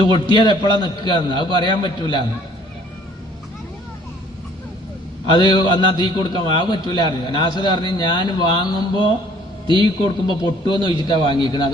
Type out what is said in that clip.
പൊട്ടിയത് എപ്പോഴാണ് നിൽക്കുക എന്ന് അത് പറയാൻ പറ്റൂല. അത് എന്നാ തീ കൊടുക്കാൻ അത് പറ്റൂല. നാസർ പറഞ്ഞു, ഞാൻ വാങ്ങുമ്പോൾ തീ കൊടുക്കുമ്പോൾ പൊട്ടുമെന്ന് ചോദിച്ചിട്ടാണ് വാങ്ങിക്കണത്.